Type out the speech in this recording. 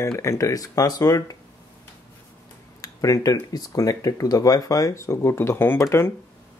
And enter its password. Printer is connected to the Wi-Fi, so go to the home button.